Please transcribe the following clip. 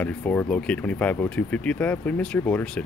Forward, locate 2502 50th Ave, Mr. Border City.